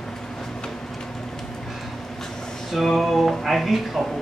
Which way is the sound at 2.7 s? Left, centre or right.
Centre.